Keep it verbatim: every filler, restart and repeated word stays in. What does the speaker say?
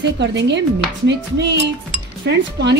कर देंगे mix mix mix. Friends, पानी।